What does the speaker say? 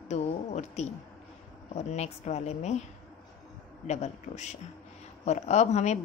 2 और 3 और नेक्स्ट वाले में डबल क्रोशिया। और अब हमें